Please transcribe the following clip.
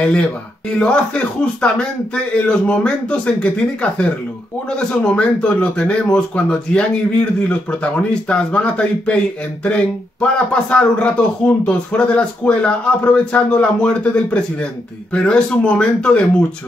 Eleva. Y lo hace justamente en los momentos en que tiene que hacerlo. Uno de esos momentos lo tenemos cuando Jian y Birdie, los protagonistas, van a Taipei en tren para pasar un rato juntos fuera de la escuela aprovechando la muerte del presidente. Pero es un momento de muchos.